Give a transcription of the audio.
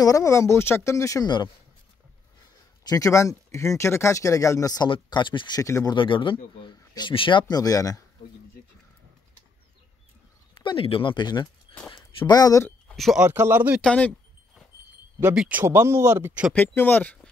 Var ama ben boğuşacaklarını düşünmüyorum. Çünkü ben Hünkar'ı kaç kere geldiğimde salık kaçmış bir şekilde burada gördüm. Yok, o şey Hiçbir şey yapmıyordu yani. O gidecek şimdi. Ben de gidiyorum lan peşine. Şu bayağıdır şu arkalarda bir tane ya bir çoban mı var, bir köpek mi var?